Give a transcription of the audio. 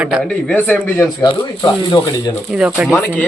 అంటే ఇవే same designs కాదు, ఇట్లా ఇది ఒక డిజైన్. ఇది ఒక మనకి.